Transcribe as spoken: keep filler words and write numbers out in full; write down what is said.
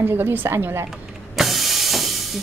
按这个绿色按钮来。